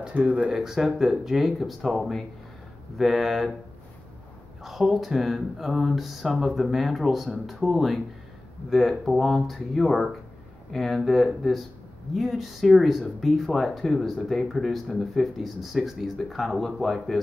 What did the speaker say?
Tuba, except that Jacobs told me that Holton owned some of the mandrels and tooling that belonged to York, and that this huge series of B-flat tubas that they produced in the 50s and 60s that kind of looked like this.